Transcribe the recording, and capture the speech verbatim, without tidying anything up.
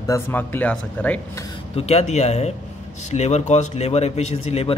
दस मार्क के लिए आ सकता है, राइट। तो क्या दिया है, labour cost, labour efficiency, labour।